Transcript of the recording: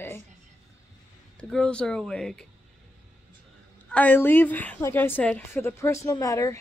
The girls are awake. I leave, like I said, for the personal matter.